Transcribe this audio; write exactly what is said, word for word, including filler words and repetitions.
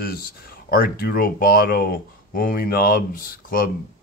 Art Doodle Bottle, Lonely Knobs Club.